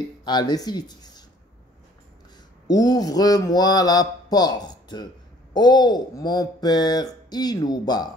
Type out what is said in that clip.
À l'infinitif. Ouvre-moi la porte, ô mon père Inouba.